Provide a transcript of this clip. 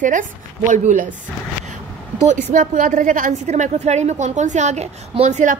Volvulus. तो इसमें आपको याद रह जाएगा अनसीथेड माइक्रोफिलारिया में कौन कौन से आ गए, मॉन्सेला।